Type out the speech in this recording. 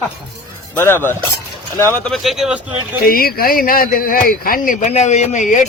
બરાબર. અને આમાં તમે કઈ કઈ વસ્તુ એડ કરી? એ કઈ ના દેખાય, ખાંડની બનાવે એમાં.